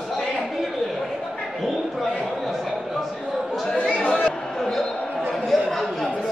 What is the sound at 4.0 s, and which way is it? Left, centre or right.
Chatter, left.